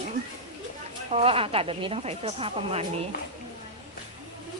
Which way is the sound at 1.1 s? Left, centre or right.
Right.